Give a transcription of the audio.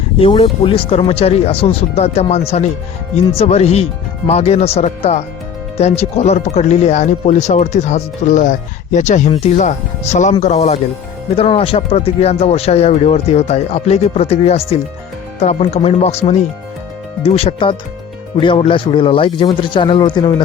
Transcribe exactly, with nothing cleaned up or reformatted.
एवढे पोलीस कर्मचारी असूनसुद्धा त्या माणसाने इंचभरही मागे न सरकता त्यांची कॉलर पकडलेली आहे आणि पोलिसावरतीच हात उचलला आहे. याच्या हिमतीला सलाम करावा लागेल. मित्रांनो, अशा प्रतिक्रियांचा वर्षाव या व्हिडिओवरती होत आहे. आपले काही प्रतिक्रिया असतील तर आपण कमेंट बॉक्समध्ये देऊ शकतात. व्हिडिओ आवडल्यास व्हिडिओला लाईक, जे मित्र चॅनलवरती नवीन.